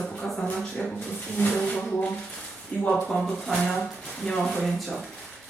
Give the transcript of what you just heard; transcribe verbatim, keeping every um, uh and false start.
Pokazana, czy ja po prostu nie zauważyłam i łapłam do prania, nie mam pojęcia.